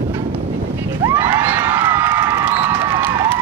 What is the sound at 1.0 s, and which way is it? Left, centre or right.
Cheering, centre.